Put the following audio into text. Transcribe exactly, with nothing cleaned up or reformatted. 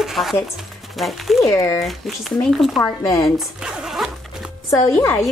Pocket right here, which is the main compartment. So yeah, you